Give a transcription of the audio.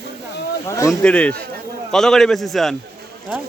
29। কত করে বেচেছেন?